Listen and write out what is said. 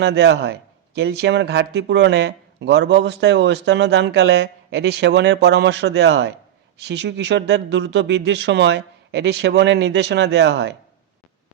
দেওয়া হয়। ক্যালসিয়ামের ঘাটতি পূরণে গর্ভাবস্থায় ও স্তন্যদানকালে এটি সেবনের পরামর্শ দেওয়া হয়। শিশু কিশোরদের দ্রুত বৃদ্ধির সময় এটি সেবনের নির্দেশনা দেওয়া হয়।